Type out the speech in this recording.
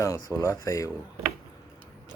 รื่องโซลาร์เซลล์